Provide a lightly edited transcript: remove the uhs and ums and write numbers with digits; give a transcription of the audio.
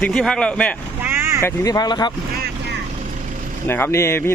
ถึงที่พักแล้วแม่ จ้า ใกล้ถึงที่พักแล้วครับ จ้าจ้า นะครับนี่พี่